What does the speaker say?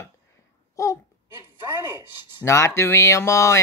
Oh. It vanished. Not the real Mario.